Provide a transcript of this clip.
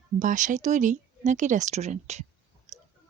বাসায় তৈরি নাকি রেস্টুরেন্ট?